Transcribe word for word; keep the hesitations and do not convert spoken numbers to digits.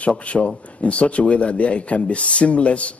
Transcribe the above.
Structure in such a way that there can be seamless.